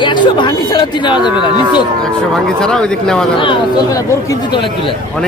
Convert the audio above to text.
100 ভাঙি ছাড়া তুই নেওয়া যাবে না নিচে। 100 ভাঙ্গি ছাড়া ওই দিক নেওয়া যাবে না। চলবে না, গরু কিনছি তো অনেকগুলো। অনেক।